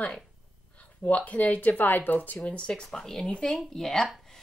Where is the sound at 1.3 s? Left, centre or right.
Left.